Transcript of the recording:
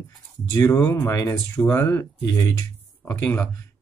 0 -12 8. ஓகேங்களா?